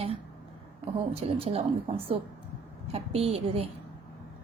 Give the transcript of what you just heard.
โอ้โหเฉลิมฉลองมีความสุข happy ดูสิ